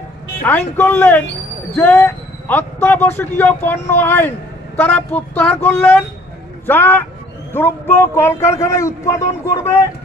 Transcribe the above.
আইন করলেন যে অত্যাবশ্যকীয় পণ্য আইন তারা প্রত্যাহার করলেন, যা দ্রব্য কলকারখানায় উৎপাদন করবে।